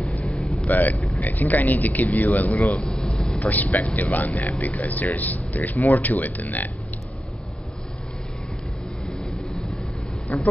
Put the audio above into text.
But I think I need to give you a little perspective on that because there's more to it than that.